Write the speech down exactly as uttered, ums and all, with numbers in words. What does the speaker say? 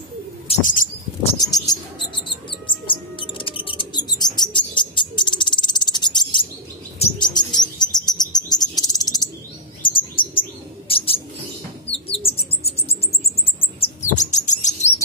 (no speech)